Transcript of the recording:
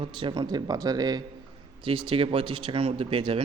হচ্ছে আপনাদের বাজারে 30 থেকে 35 টাকার মধ্যে পেয়ে যাবেন।